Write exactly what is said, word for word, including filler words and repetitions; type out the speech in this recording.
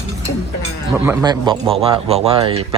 เป็นปลา ไม่ไม่ไม่บอกบอกว่าบอกว่าไอ้ปลา